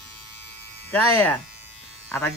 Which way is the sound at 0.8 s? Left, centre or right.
Centre.